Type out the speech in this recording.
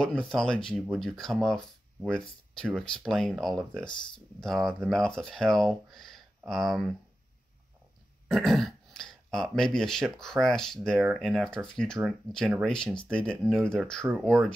What mythology would you come up with to explain all of this? The mouth of hell, maybe a ship crashed there, and after a few generations, they didn't know their true origin.